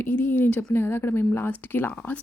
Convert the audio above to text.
ఇది నేను చెప్పిన కదా, అక్కడ మేము లాస్ట్కి లాస్ట్.